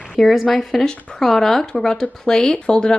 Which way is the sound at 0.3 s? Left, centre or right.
Centre.